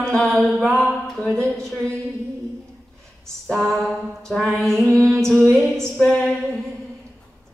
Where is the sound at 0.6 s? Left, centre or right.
Centre.